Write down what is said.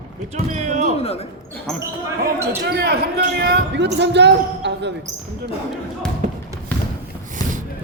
몇 점이에요? 3점이나네. 몇 점이야? 3점이야? 이것도 3점? 아, 까비. 3점이야.